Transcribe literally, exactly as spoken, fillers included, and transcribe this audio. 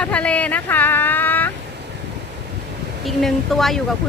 ทะเลนะคะ อีกหนึ่งตัวอยู่กับคุณ